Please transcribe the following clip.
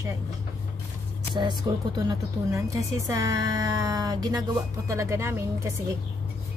Siya eh. Sa school ko to natutunan. Kasi sa ginagawa po talaga namin kasi.